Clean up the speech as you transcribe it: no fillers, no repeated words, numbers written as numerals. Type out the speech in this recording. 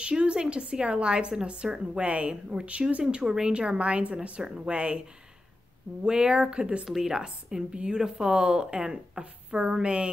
Choosing to see our lives in a certain way, we're choosing to arrange our minds in a certain way. Where could this lead us in beautiful and affirming